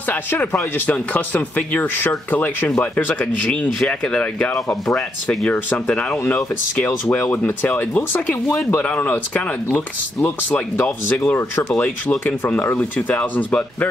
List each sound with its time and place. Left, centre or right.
0.1 s speech: left
4.8 s speech: centre
5.9 s speech: centre
10.8 s speech: left
11.8 s speech: left